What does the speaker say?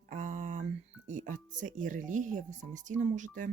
А це і релігія, ви самостійно можете.